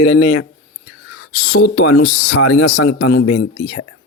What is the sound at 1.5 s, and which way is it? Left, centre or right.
A man's voice, left.